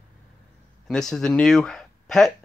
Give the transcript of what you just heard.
And this is the new pet.